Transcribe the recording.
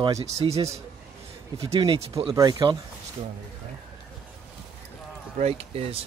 Otherwise it seizes. If you do need to put the brake on, just go on the brake is